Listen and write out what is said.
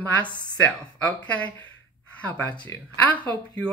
Myself, okay? How about you? I hope you